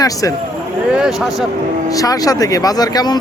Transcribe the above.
আসছেন? শার্শা থেকে। বাজার কেমন?